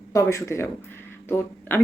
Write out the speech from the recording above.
তবে শুতে যাব। তো আমি।